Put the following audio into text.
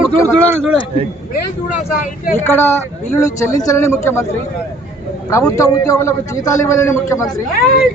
ఇక్కడ బిల్లులు చెల్లించలేని ముఖ్యమంత్రి, ప్రభుత్వ ఉద్యోగులకు జీతాలు ఇవ్వలేని ముఖ్యమంత్రి.